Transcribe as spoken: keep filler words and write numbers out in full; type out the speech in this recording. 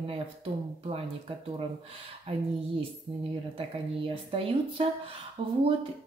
В том плане, котором они есть, наверное, так они и остаются. Вот.